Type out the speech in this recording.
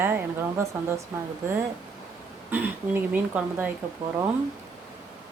எனக்கு ரொம்ப சந்தோஷமாக இருக்குது. இன்றைக்கி மீன் குழம்பு தான் வைக்க போகிறோம்.